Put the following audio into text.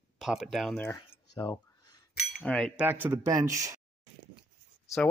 Pop it down there. So, all right, back to the bench. So I